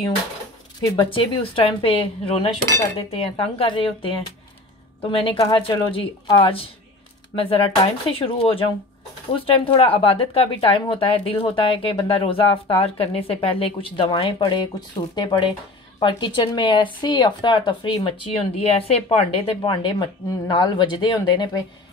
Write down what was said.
हूँ। फिर बच्चे भी उस टाइम पे रोना शुरू कर देते हैं, तंग कर रहे होते हैं। तो मैंने कहा चलो जी आज मैं ज़रा टाइम से शुरू हो जाऊँ। उस टाइम थोड़ा इबादत का भी टाइम होता है, दिल होता है कि बंदा रोज़ा अफ्तार करने से पहले कुछ दुआएं पढ़े, कुछ सूरतें पढ़े। पर किचन में ऐसी अफरा तफरी मची होंदी है, ऐसे भांडे ते भांडे नाल बजदे होंदे ने पे।